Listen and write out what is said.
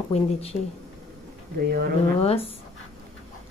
15. 2 euro na. Dos.